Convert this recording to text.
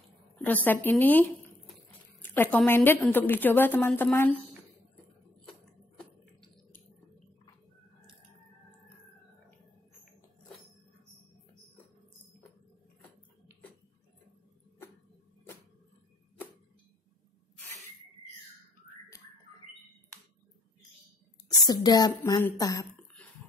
Resep ini recommended untuk dicoba teman-teman. Sedap, mantap.